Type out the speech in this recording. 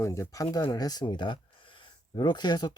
이제 판단을 했습니다. 이렇게 해서.